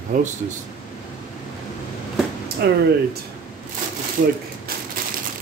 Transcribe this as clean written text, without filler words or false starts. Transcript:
Hostess. All right, looks like.